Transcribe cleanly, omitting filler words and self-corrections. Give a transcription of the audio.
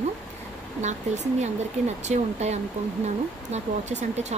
నాకు తెలిసి మీ అందరికీ నచ్చే ఉంటాయి అనుకుంటున్నాను. నాకు వాచెస్ అంటే చాలా.